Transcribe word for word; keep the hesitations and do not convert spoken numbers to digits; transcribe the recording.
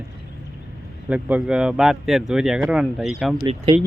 લગભગ બાર તેર ધોરિયા કરવાના હતા, એ કમ્પ્લીટ થઈ.